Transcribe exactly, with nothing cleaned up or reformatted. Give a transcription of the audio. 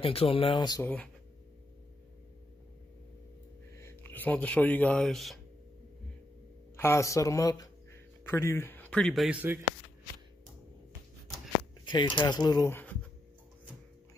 Into them now, so just want to show you guys how I set them up. Pretty, pretty basic. The cage has little